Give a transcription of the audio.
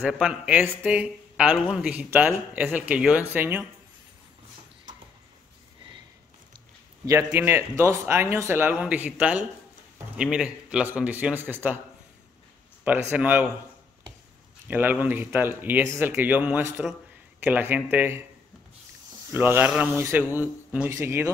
Sepan, este álbum digital es el que yo enseño. Ya tiene 2 años el álbum digital y mire las condiciones que está. Parece nuevo el álbum digital. Y ese es el que yo muestro, que la gente lo agarra muy seguido.